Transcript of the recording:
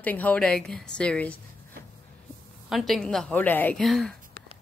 Hunting Hodag series. Hunting the Hodag.